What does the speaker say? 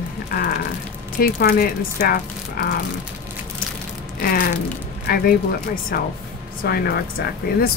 tape on it and stuff, and I label it myself so I know exactly. And this